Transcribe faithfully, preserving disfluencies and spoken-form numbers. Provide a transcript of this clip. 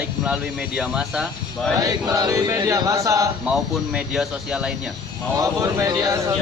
Baik melalui media massa, baik melalui media massa maupun media sosial lainnya, maupun media sosial.